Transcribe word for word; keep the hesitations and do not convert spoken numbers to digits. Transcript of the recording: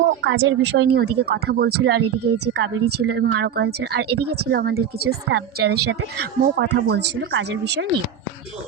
কাজের বিষয় নিয়ে ওদিকে কথা বলছিল, আর এদিকে এই যে কাবেরী ছিল এবং আরও কয়েকজন, আর এদিকে ছিল আমাদের কিছু স্টাফ যাদের সাথে মৌ কথা বলছিল কাজের বিষয় নিয়ে।